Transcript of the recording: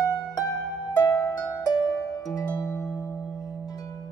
(no speech)